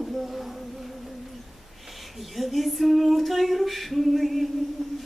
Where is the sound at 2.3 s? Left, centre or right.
Centre.